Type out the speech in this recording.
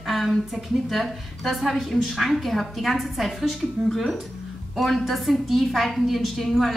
Zerknittert. Das habe ich im Schrank gehabt, die ganze Zeit frisch gebügelt. Und das sind die Falten, die entstehen nur.